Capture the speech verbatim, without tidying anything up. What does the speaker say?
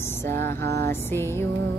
ಸಾಹಸಿಯು.